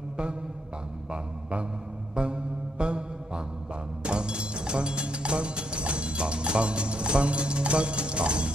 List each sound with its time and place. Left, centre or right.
1.1 s a sound: right
2.1 s mantra: right
4.0 s music: right